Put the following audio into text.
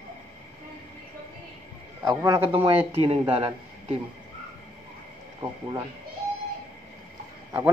Aku pernah ketemu Edi ning dalan tim. Kok bulan. Aku.